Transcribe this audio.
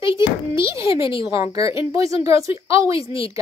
They didn't need him any longer. And boys and girls, we always need